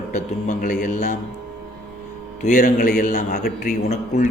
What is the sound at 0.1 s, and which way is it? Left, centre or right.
A man's voice, left.